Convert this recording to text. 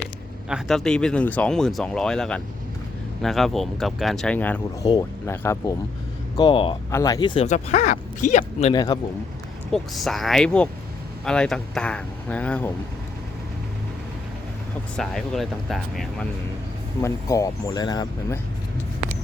อ่ะจะตีไป22,200แล้วกัน นะครับผมกับการใช้งานโหดๆนะครับผมก็อะไรที่เสื่อมสภาพเพียบเลยนะครับผมพวกสายพวก อะไรต่างๆนะครับผม พวกสายพวกอะไรต่างๆเนี่ยมันกรอบหมดเลยนะครับเห็นไหม